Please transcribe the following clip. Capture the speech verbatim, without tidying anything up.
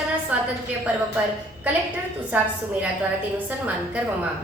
સ્વાતંત્ર્ય પર્વ પર કલેક્ટર તુષાર સુમેરા દ્વારા તેનું સન્માન કરવામાં આવ્યું.